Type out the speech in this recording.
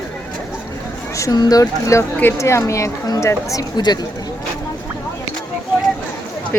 সুন্দর তিলক কেটে আমি এখন যাচ্ছি পুজো দিতে।